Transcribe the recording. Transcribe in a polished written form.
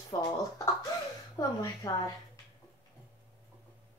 Fall. Oh my god.